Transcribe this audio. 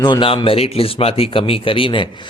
નામ મેરિટ લિસ્ટમાંથી કમી કરીને.